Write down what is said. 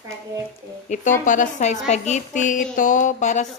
Ito para sa spaghetti. Ito para sa